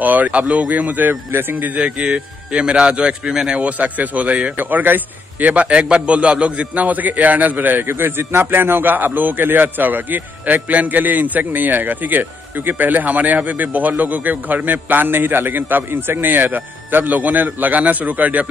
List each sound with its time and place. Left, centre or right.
0.0 s a man's voice: right
1.8 s a man's voice: centre
3.7 s a man's voice: right
4.6 s a man's voice: right